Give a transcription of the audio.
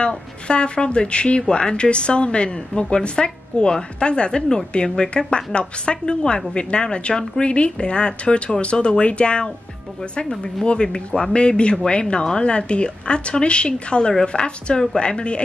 Far From the Tree của Andre Solomon, một cuốn sách của tác giả rất nổi tiếng với các bạn đọc sách nước ngoài của Việt Nam là John Green ý, đấy là Turtles All the Way Down. Một cuốn sách mà mình mua vì mình quá mê bìa của em nó là The Astonishing Color of After của Emily.